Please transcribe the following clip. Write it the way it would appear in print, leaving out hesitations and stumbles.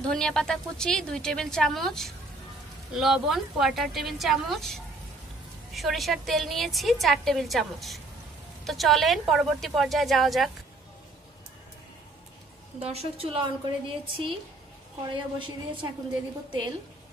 ধনিয়া পাতা কুচি 2 টেবিল চামচ, লবণ 1/4 টেবিল চামচ, সরিষার তেল নিয়েছি 4 টেবিল চামচ। তো চলেন পরবর্তী পর্যায়ে যাওয়া যাক। দর্শক, চুলা অন করে দিয়েছি, কড়াইয়া বসিয়ে দিয়েছি। এখন দিয়ে দিব তেল।